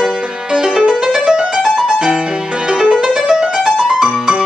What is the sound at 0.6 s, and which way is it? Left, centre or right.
Music, centre.